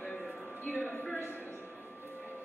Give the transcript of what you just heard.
You know, at first it was